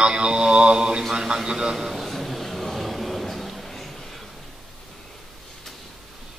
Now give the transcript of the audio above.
الله لمن حمده.